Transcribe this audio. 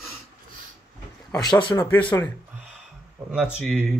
A šta su napisali? Znači,